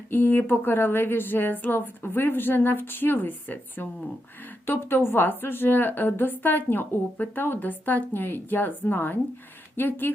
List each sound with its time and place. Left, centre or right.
0.1 s speech: left